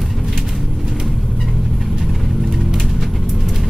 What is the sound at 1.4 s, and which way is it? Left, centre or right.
Vehicle, centre.